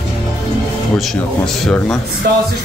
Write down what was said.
Очень атмосферно.